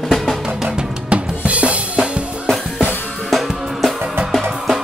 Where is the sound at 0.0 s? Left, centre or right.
Centre.